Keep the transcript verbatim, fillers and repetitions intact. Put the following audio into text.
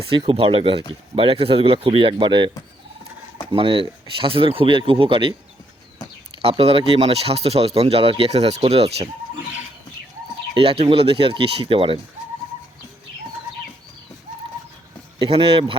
খুব ভালো লাগছে আর কি। বাইরে এক্সারসাইজগুলো খুবই একবারে মানে স্বাস্থ্যের খুবই আর কি উপকারী। আপনারা কি মানে স্বাস্থ্য সচেতন যারা আর কি এক্সারসাইজ করতে যাচ্ছেন, এই আইটেমগুলো দেখে আর কি শিখতে পারেন। এখানে।